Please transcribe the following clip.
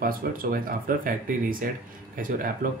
Password. So guys, after factory reset, guys, your AppLock